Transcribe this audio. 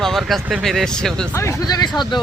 বাবার কাছ থেকে মেরে এসছে। আমি সুযোগে সদ্য।